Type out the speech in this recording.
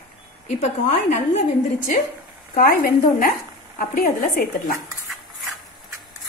இப்ப காய் நல்லா வெந்துருச்சு. காய் வெந்தோடனே அப்படியே அதுல சேர்த்துடலாம்.